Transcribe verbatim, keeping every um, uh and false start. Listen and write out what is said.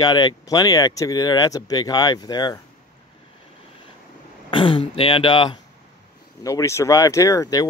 Got a, plenty of activity there. That's a big hive there. And uh, nobody survived here. They were.